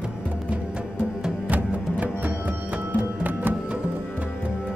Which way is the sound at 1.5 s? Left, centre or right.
Right.